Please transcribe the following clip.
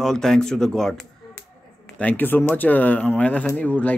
All thanks to the God. Thank you so much, Amaira Saini. We would like.